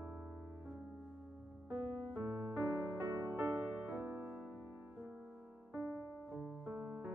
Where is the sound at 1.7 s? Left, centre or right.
Right.